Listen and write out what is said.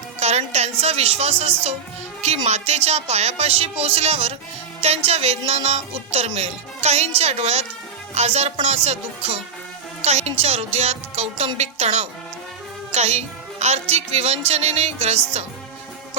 कारण त्यांचा विश्वास असतो की मातेच्या पायापाशी पोहोचल्यावर त्यांच्या वेदनांना उत्तर मिळेल. काहींच्या डोळ्यात आजारपणाचं दुःख, काहींच्या हृदयात कौटुंबिक तणाव, काही आर्थिक विवंचनेने ग्रस्त.